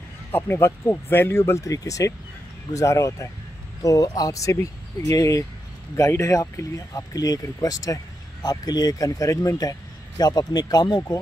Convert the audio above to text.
अपने वक्त को वैल्यूएबल तरीके से गुजारा होता है। तो आपसे भी ये गाइड है आपके लिए, आपके लिए एक रिक्वेस्ट है, आपके लिए एक इनकरेजमेंट है कि आप अपने कामों को।